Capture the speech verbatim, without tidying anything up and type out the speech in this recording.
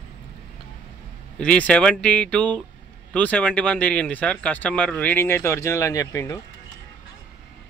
ఇది seventy two two seventy one తిరిగింది sir. Customer reading అయితే ఒరిజినల్ అని చెప్పిండు.